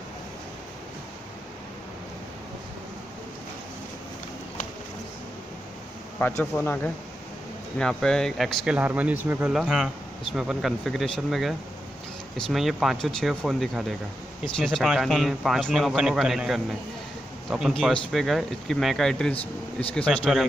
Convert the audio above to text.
पांचों फ़ोन आ गए। यहाँ पे एक्सकेल हार्मनी इसमें खोला। हाँ। इसमें अपन कॉन्फ़िगरेशन में गए, इसमें ये पांचों छः फ़ोन दिखा देगा। इसमें से पांच फ़ोन पांच फ़ोन अपन को कनेक्ट करने हैं। तो अपन फर्स्ट पे गए, इसकी मैक एड्रेस इसके साथ।